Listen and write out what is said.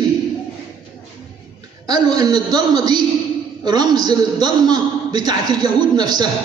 قالوا ان الضلمة دي رمز للضلمه بتاعت اليهود نفسها.